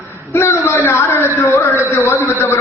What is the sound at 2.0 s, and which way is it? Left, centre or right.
Speech, left.